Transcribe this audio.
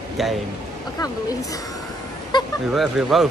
Game. I can't believe that. We were both.